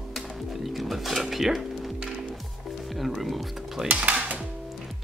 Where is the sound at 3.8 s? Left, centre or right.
Right.